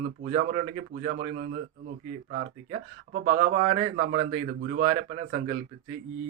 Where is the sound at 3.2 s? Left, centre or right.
Right.